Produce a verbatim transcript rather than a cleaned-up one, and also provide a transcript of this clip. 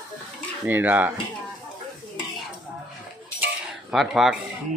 นี่ล่ะ ผัดผัก